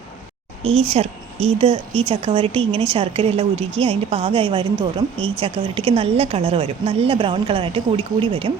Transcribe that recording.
ഈ ചക്കവരട്ടി ഇങ്ങനെ ശർക്കരയെല്ലാം ഉരുകി അതിന്റെ പാകമായി വരും തോറും ഈ ചക്കവരട്ടിക്ക് നല്ല കളർ വരും. നല്ല ബ്രൗൺ കളറായിട്ട് കൂടി കൂടി വരും.